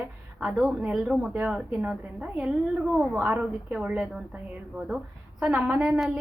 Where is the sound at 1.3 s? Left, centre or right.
Centre.